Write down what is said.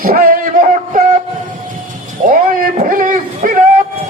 সেই মুহূর্তে ওই ফিলিস্তিনে।